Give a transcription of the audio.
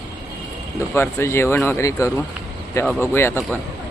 दुपारचं जेवण वगैरे करू, तेव्हा बघूयात आपण.